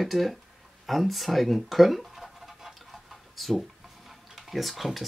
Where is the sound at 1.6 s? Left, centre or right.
Centre.